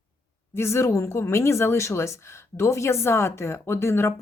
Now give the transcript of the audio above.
візерунку. Мені залишилось дов'язати один рапорт.